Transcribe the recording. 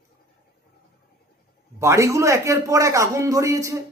বাড়িগুলো একের পর এক আগুন ধরিয়েছে।